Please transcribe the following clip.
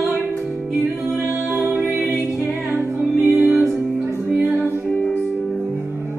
You don't really care for music, do you?